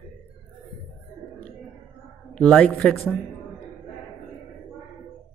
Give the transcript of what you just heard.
Like fraction.